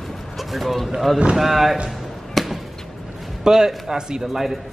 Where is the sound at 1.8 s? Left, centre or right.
Centre.